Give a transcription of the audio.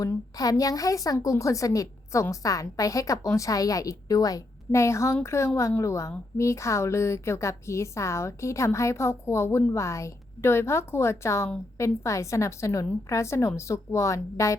แถมยังให้ซังกุงคนสนิทส่งสารไปให้กับองค์ชายใหญ่อีกด้วย ในห้องเครื่องวังหลวงมีข่าวลือเกี่ยวกับผีสาวที่ทำให้พ่อครัววุ่นวาย โดยพ่อครัวจองเป็นฝ่ายสนับสนุนพระสนมซุกวอนได้